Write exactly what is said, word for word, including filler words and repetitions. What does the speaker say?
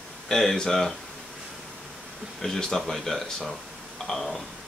Yeah, it's uh, it's just stuff like that. So, um.